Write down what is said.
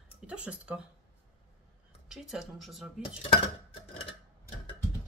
I to wszystko. Czyli co ja tu muszę zrobić?